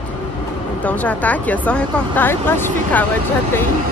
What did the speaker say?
Então já tá aqui, é só recortar e plastificar. O Ed já tem.